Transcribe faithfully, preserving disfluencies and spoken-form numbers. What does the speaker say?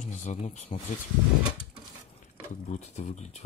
Можно заодно посмотреть, как будет это выглядеть.